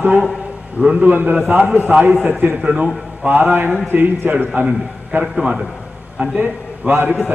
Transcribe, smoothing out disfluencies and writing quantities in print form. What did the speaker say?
200 సార్లు సాయి సచ్చరిత్రను పారాయణం చేయించాడు అనండి. కరెక్ట్ మాట. అంటే వారికి.